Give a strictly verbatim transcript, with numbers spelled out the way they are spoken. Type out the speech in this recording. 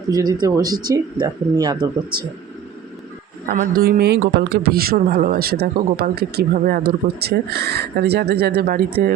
পুজো দিতে বসেছি, দেখো নিয়ে আদর করছে। আমার দুই মেয়ে গোপালকে ভীষণ ভালোবাসে। দেখো গোপালকে কিভাবে আদর করছে। তাহলে যাদের যাদের বাড়িতে।